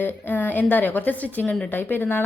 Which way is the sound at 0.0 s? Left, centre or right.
Left.